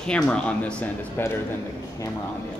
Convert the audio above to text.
Camera on this end is better than the camera on the other.